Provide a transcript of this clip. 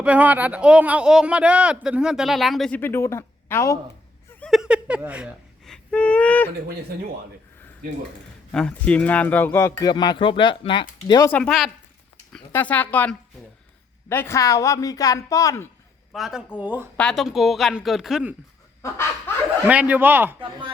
ไปฮอดอัดโอ่งเอาโอ่งมาเด้อเฮือนแต่ละหลังได้สิไปดูดเอา คนเดียวคนยังสนุกเลยเรื่องกว่า อ่ะทีมงานเราก็เกือบมาครบแล้วนะ เดี๋ยวสัมภาษณ์ตาซากก่อน ได้ข่าวว่ามีการป้อน ปลาตั้งกู ปลาต้องโกกันเกิดขึ้น แมนอยู่บ่ กลับมา